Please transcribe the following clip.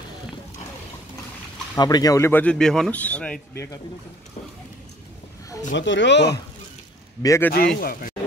આપણે ક્યાં ઓલી બાજુ જ બેસવાનું? અરે બે કાપી દો. તો રહ્યો. બે ગજી.